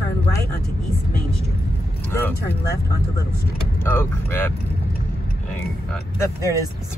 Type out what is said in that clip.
Turn right onto East Main Street. Then turn left onto Little Street. Oh, crap. Hang on. There it is.